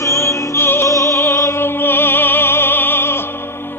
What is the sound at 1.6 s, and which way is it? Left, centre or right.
Opera, left.